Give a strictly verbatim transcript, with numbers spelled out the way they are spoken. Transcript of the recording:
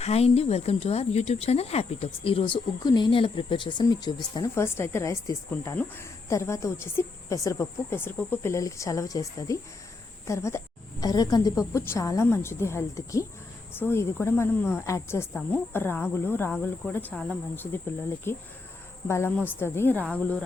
Hi అండి, welcome to our YouTube channel Happy Talks. ఈరోజు ఉగ్గు నేను ఎలా ప్రిపేర్ చేస్తాను మీకు చూపిస్తాను. ఫస్ట్ అయితే రైస్ తీసుకుంటాను. తర్వాత వచ్చేసి పెసరపప్పు. పెసరపప్పు పిల్లలకి చలవ చేస్తుంది. తర్వాత ఎర్ర కందిపప్పు చాలా మంచిది హెల్త్కి. సో ఇది కూడా మనం యాడ్ చేస్తాము. రాగులు రాగులు కూడా చాలా మంచిది పిల్లలకి, బలం వస్తుంది రాగులు.